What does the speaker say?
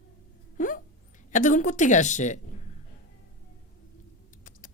হুম? এত ঘুম কোত্থেকে আসছে?